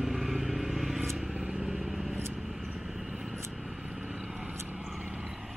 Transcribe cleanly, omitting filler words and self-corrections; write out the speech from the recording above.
(no speech)